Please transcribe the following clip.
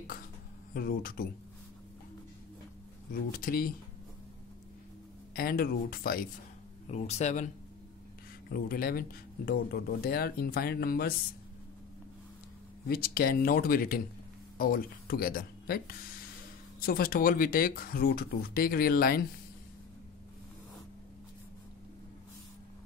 Root 2, root 3 and root 5, root 7, root 11, dot dot dot. There are infinite numbers which cannot be written all together, right? So first of all we take root 2, take real line.